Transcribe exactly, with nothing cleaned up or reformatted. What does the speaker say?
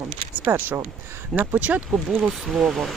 З першого. На початку було слово.